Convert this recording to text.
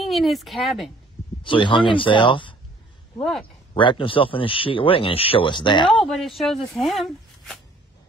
In his cabin. So he hung himself? Look. Wrapped himself in a sheet. What ain't going to show us that? No, but it shows us him.